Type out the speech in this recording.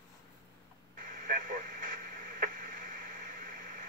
10-4.